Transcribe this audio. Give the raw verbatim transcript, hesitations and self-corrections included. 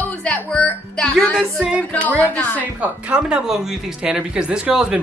That we're that You're the same. No, we're the same color. Comment down below who you think's Tanner, because this girl has been